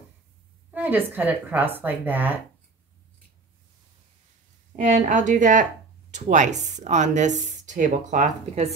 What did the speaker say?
And I just cut it across like that. And I'll do that twice on this tablecloth because